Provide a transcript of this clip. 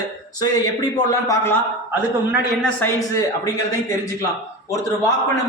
So இதை எப்படி போடலாம்னு பார்க்கலாம். அதுக்கு முன்னாடி என்ன சயின்ஸு அப்படிங்கிறதையும் தெரிஞ்சுக்கலாம். ஒருத்தர் வாக் பண்ணும்.